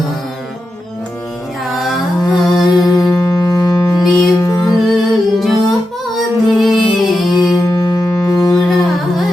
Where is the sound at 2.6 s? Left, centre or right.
Left.